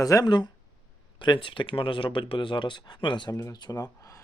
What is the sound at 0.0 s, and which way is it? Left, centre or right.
Speech, left.